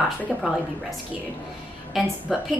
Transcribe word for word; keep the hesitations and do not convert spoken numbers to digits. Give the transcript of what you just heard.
Gosh, we could probably be rescued. And but pig.